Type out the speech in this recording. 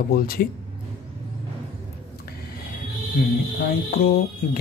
বলছি। মাইক্রো।